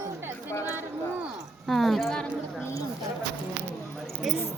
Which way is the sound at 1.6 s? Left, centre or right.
Centre.